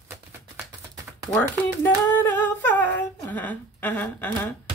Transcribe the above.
Working 9 to 5.